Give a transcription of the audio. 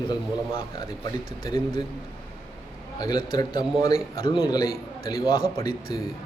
மூலமாக அதை படித்து தெரிந்து அகிலத்திரட்டு அம்மானை அருள்நூல்களை தெளிவாக படித்து.